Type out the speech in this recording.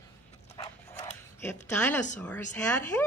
If dinosaurs had hair.